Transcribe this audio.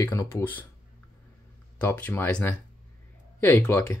Fica no pulso. Top demais, né? E aí, Clocker?